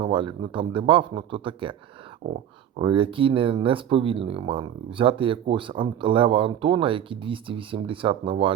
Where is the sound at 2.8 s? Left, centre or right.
Right.